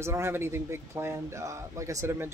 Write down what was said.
I don't have anything big planned. Like I said, I've been